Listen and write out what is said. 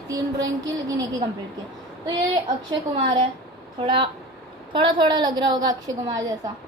3 drawing की लेकिन एक ही कंप्लीट किया। तो ये अक्षय कुमार है, थोड़ा थोड़ा थोड़ा लग रहा होगा अक्षय कुमार जैसा।